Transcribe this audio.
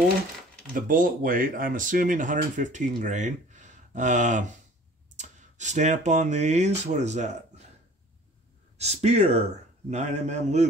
The bullet weight, I'm assuming 115 grain. Stamp on these, what is that? Speer 9mm.